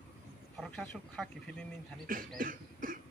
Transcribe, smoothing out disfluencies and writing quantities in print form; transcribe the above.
Khoroksa swk kha kiphilwi nini thani phaikhai.